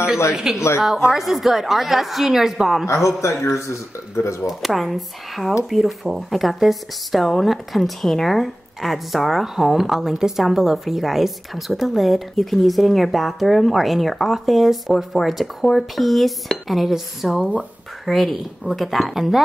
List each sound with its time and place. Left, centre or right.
0.3 s speech: centre
3.2 s a man's voice: left
4.5 s speech: centre